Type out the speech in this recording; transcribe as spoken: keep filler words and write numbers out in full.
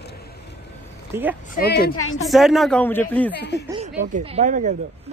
ठीक है, okay sir ना कहो मुझे please. Okay bye bye कर दो।